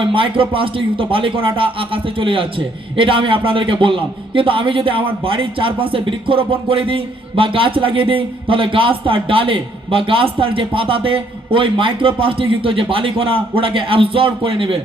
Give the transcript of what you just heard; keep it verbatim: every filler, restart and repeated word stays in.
মাইক্রোপ্লাস্টিকযুক্ত বালিকণাটা আকাশে চলে যাচ্ছে, এটা আমি আপনাদেরকে বললাম। কিন্তু আমি যদি আমার বাড়ির চারপাশে বৃক্ষরোপণ করে দিই বা গাছ লাগিয়ে দিই, তাহলে গাছ তার ডালে বা গাছ তার যে পাতাতে ওই মাইক্রোপ্লাস্টিকযুক্ত যে বালিকণা ওটাকে অ্যাবজর্ব করে নেবে।